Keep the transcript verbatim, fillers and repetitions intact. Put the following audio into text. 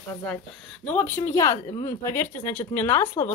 Сказать. Ну, в общем, я, поверьте, значит, мне на слово.